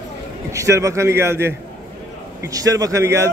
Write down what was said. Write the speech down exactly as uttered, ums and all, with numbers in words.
İçişleri Bakanı geldi. İçişleri Bakanı geldi.